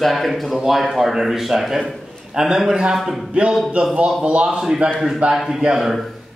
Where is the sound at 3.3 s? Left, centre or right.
Centre.